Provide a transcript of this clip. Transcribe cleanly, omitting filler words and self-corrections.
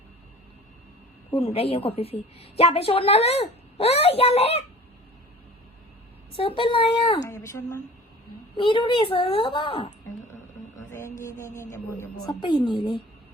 คุณหนูได้เยอะกว่าพี่ฟีอย่าไปชนนะลือเฮ้ย อย่าเล็ก เซิร์ฟเป็นไรอ่ะ อ่ะอย่าไปชนมัน มีดูดิเซิร์ฟอ่ะ เออเออเออเออใจเย็นๆใจเย็นๆอย่าบ่นอย่าบ่น speed หนีเลย